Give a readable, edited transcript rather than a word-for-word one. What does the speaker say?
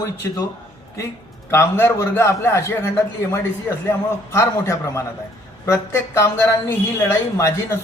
इच्छितो की कामगार वर्ग आपल्या आशिया खंडातली MIDC असल्यामुळं फार मोठ्या प्रमाणात आहे. प्रत्येक कामगारांनी ही लढाई माझी नसून.